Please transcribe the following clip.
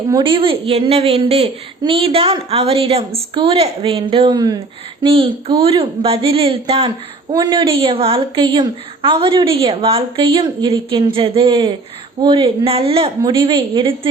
முடிவு என்னவென்று நீதான் அவரிடம் கூற வேண்டும். நீ கூறும் பதிலில்தான் உன்னுடைய வாழ்க்கையும் அவருடைய வாழ்க்கையும் இருக்கின்றது. ஒரு நல்ல முடிவை எடுத்து.